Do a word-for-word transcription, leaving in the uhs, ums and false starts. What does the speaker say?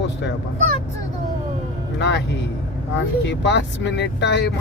पोहोचतोय आपण? नाही, आणखी पाच मिनिट टाइम.